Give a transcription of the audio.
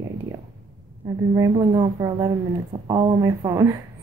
Ideal. I've been rambling on for 11 minutes, all on my phone.